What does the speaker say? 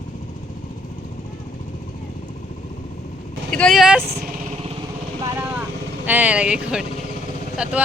कितवा दिवस? 12वा. नाही लगे खोट. सातवा.